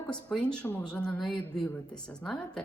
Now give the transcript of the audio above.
Якось по-іншому вже на неї дивитеся, знаєте?